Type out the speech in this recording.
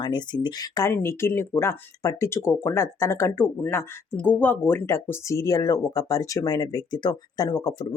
మానేసింది. కానీ నిఖిల్ని కూడా పట్టించుకోకుండా తనకంటూ ఉన్న గువ్వ గోరింటాకు సీరియల్లో ఒక పరిచయమైన వ్యక్తితో తను ఒక.